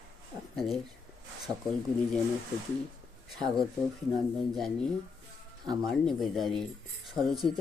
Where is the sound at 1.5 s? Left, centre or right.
Centre.